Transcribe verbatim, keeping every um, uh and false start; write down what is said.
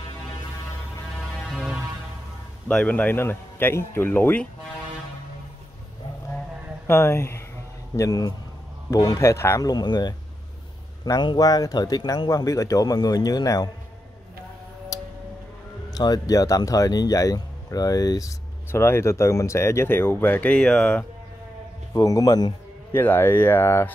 Đây bên đây nữa này, cháy chùi lủi. Ai, nhìn buồn thê thảm luôn mọi người. Nắng quá, cái thời tiết nắng quá, không biết ở chỗ mọi người như thế nào. Thôi giờ tạm thời như vậy, rồi sau đó thì từ từ mình sẽ giới thiệu về cái uh, vườn của mình với lại uh,